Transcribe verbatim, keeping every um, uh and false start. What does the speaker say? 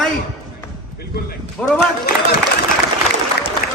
नाही, बरोबर.